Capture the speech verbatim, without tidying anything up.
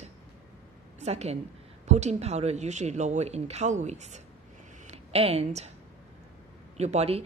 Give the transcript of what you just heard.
Second, protein powder is usually lower in calories, and your body.